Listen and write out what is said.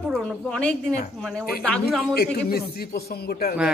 পুরনো, অনেক দিনের, মানে ওর দাদুর আমল থেকে। মিস্ত্রি প্রসঙ্গটা।